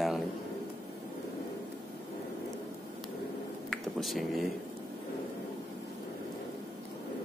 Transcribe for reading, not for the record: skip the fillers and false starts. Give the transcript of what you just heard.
Ni. Kita pusing lagi.